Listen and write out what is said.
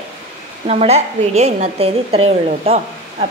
നമ്മുടെ വീഡിയോ ഇന്നത്തേത് ഇത്രയേ ഉള്ളൂ കേട്ടോ.